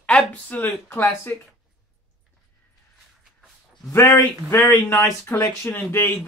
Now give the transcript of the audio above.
Absolute classic. Very, very nice collection indeed.